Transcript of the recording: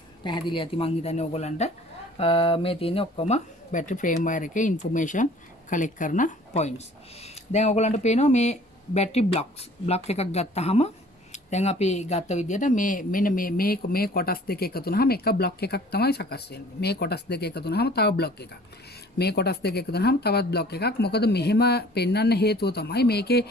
පැහැදිලි ඇති මං හිතන්නේ ඔයගොල්ලන්ට. මේ තියෙන්නේ ඔක්කොම battery frame wire එකේ ඉන්ෆර්මේෂන් කලෙක්ට් කරන පොයින්ට්ස්. දැන් ඔයගොල්ලන්ට පේනවා මේ battery blocks. Block එකක් ගත්තාම දැන් අපි ගත්ත විදිහට මෙන්න මේ කොටස් දෙක එකතු වුනහම එක බ්ලොක් එකක් තමයි සකස් වෙන්නේ. මේ කොටස් දෙක එකතු වුනහම තව බ්ලොක් එකක්. මේ කොටස් දෙක එකතු වුනහම තවත් බ්ලොක් එකක්. මොකද මෙහෙම පෙන්වන්න හේතුව තමයි මේකේ.